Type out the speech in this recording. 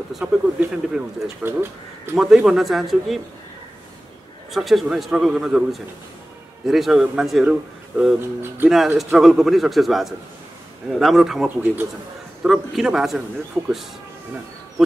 त्यो सबैको different different हुन्छ स्ट्रगल। म त्यही भन्न चाहन्छु कि सक्सेस हुन स्ट्रगल गर्न जरुरी छैन। धेरै मान्छेहरू बिना स्ट्रगलको पनि सक्सेस भएको छन्, होइन, राम्रो ठाउँमा पुगेको छन्। तर किन भएको छन् भने फोकस, होइन।